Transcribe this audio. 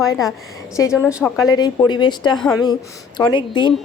হয় না, সেই জন্য সকালের এই পরিবেশটা আমি অনেক দিন।